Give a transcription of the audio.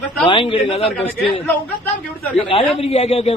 வாங்கிடுங்க, அதான் பெஸ்ட். இல்ல, உங்க ஸ்டாஃப்க்கு எப்படி சார்? அதே மாதிரி.